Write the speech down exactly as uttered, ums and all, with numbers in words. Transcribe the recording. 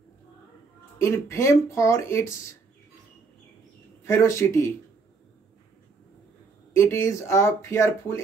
Infamous for its ferocity, it is a fearful.